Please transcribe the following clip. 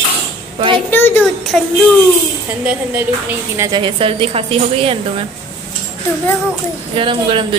ठंडू दूध, ठंडू। ठंडा ठंडा दूध नहीं पीना चाहिए, सर्दी खांसी हो गई है ना तुम्हें। तुम्हें हो गई। गरम गरम दूध।